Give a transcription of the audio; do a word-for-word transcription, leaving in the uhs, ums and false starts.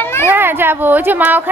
হ্যাঁ যাবো, ওই যে মা ওখানে।